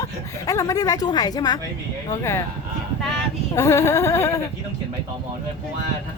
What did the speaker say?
เอ้ยเราไม่ได้แวะจูไห่ใช่ไหม ไม่มีไม่มี โอเค หน้าพี่ แต่พี่ต้องเขียนใบตอมอด้วยเพราะว่าถ้า